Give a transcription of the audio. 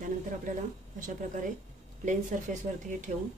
त्यानंतर आपल्याला अशा प्रकारे प्लेन सरफेसवरती हे ठेवून.